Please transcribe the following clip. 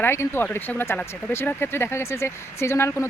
কিন্তু অটোরিকশাগুলো চালাচ্ছে। তো বেশিরভাগ ক্ষেত্রে দেখা গেছে যে সিজনাল কোনো